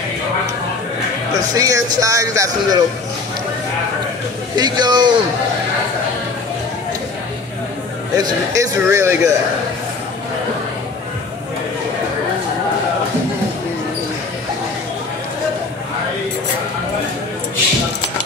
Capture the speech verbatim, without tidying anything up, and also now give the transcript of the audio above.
You see inside, you got some little pico. It's, it's really good.